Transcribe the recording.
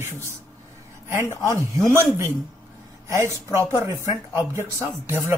Issues and on human being as proper referent objects of development.